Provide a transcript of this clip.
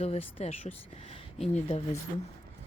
Довести, а щось і не довезу.